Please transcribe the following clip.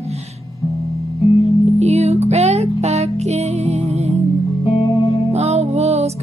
You crept back in, my walls.